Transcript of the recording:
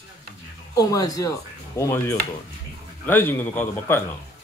オマージオ。オマージオと。ライジングのカードばっかりやな。